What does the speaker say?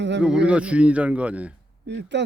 이거 우리가 주인이라는 거 아니에요? 일단.